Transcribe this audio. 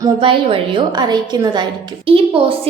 Mobile വഴിയോ അറിയിക്കുന്നതായിരിക്കും. ഈ post.